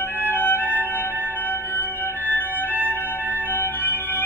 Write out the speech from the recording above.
(no speech)